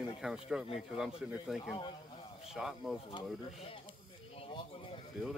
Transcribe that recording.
That kind of struck me because I'm sitting there thinking, shot muzzle loaders, build.